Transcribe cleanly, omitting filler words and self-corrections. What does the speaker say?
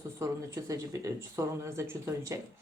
Sorunlarınız da çözülecek.